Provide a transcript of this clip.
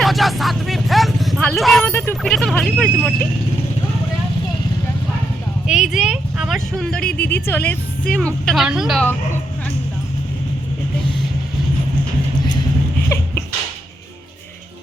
ভাল্লুকের মতো টুপিটা তো ভালোই পড়েছে মোটি। এই যে আমার সুন্দরী দিদি চলে এসেছে, মুখটা দেখো। ঠান্ডা, খুব ঠান্ডা।